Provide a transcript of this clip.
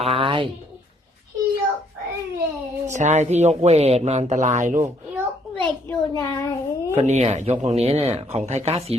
าย ที่ยกเวท ใช่ที่ยกเวทมันอันตรายลูก ยกเวทอยู่ไหน ก็เนี่ย ยกตรงนี้เนี่ย ของไทก้าสี